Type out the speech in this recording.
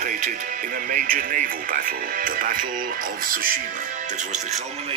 In a major naval battle, the Battle of Tsushima, that was the culmination.